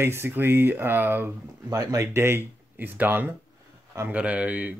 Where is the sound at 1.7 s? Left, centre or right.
Right.